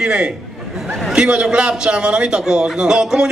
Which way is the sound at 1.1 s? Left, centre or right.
Centre.